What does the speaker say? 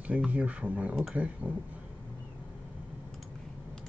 Thing here for my, okay, well.